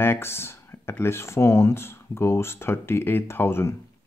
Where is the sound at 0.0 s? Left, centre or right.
Left.